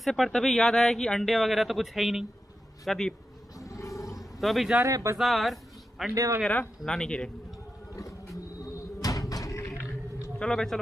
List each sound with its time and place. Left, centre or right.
0.0 s speech: centre
2.8 s speech: centre
3.5 s roar: left
4.2 s a sound: centre
4.8 s speech: right
5.1 s speech: centre
6.8 s speech: centre
7.9 s a sound: left
10.4 s speech: centre